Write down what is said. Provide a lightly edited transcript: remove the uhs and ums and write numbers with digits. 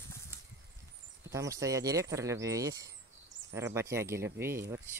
Потому что я директор любви, есть работяги любви, и вот все.